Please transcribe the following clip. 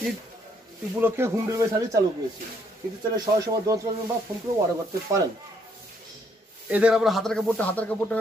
ঈদ উপলক্ষে home delivery service চালু করেছি। কিন্তু চাইলে সরাসরি আমার দোকান চলে বা ফোন করে অর্ডার করতে পারেন। এদের আপনার হাতের কাপড়টা।